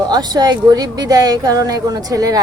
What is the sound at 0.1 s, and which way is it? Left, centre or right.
A woman's voice, right.